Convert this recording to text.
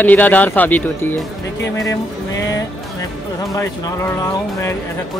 निराधार साबित होती है। देखिए, मैं प्रथम बार चुनाव लड़ रहा हूँ। मैं ऐसा कोई